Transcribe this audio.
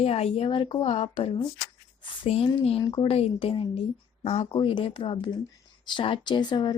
అయ్యే వరకు ఆపరు. సేమ్ నేను కూడా ఇంతేనండి, నాకు ఇదే ప్రాబ్లం. స్టార్ట్ చేసే వరకు.